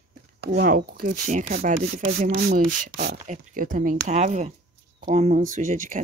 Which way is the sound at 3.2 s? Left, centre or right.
Right.